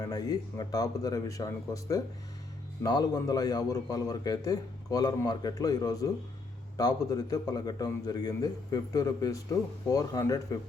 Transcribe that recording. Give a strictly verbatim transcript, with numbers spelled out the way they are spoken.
అయినాయి. ఇంకా టాప్ ధర విషయానికి వస్తే నాలుగు వందల యాభై రూపాయల వరకు అయితే కోలార్ మార్కెట్లో ఈరోజు టాప్ ధర అయితే పలకటం జరిగింది. Fifty rupees to four hundred fifty.